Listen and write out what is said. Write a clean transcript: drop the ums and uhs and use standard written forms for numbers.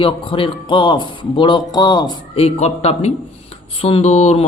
অক্ষরের কফ, বড় কফ, এই কফটা আপনি সুন্দর।